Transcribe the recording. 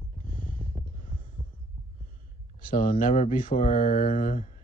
So never before.